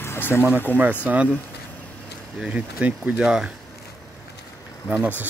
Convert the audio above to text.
A semana começando e a gente tem que cuidar da nossa